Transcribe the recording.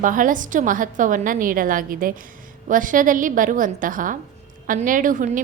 ಬಹಳಷ್ಟು ಮಹತ್ವವನ್ನು ನೀಡಲಾಗಿದೆ. ವರ್ಷದಲ್ಲಿ ಬರುವಂತಹ 12 ಹುಣ್ಣಿಮೆ.